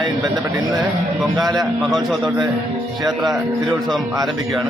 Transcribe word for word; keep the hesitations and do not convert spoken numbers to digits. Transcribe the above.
ബന്ധപ്പെട്ട് ഇന്ന് പൊങ്കാല മഹോത്സവത്തോടെ ക്ഷേത്ര തിരുവുത്സവം ആരംഭിക്കുകയാണ്.